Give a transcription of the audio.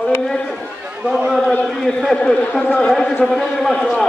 Alleen ik, dan met 63, komt daar Rijkers op Nederland achteraan.